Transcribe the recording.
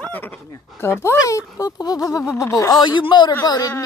Good boy. Oh, you motorboated me.